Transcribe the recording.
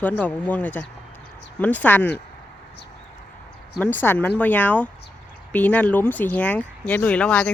สวนดอกบักม่วงเลยจ้ะ มันสั้น มันสั้น มันบ่ยาว ปีนั้นลมสิแฮง ยายหนุ่ยลาวว่าจั่ง